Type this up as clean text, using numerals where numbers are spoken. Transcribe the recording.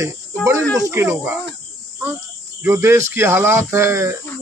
तो बड़ी मुश्किल होगा। जो देश की हालात है।